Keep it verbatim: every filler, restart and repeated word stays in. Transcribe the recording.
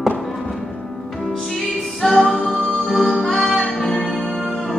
She sold my new.